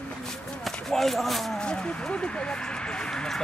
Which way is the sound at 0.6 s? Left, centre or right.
Centre.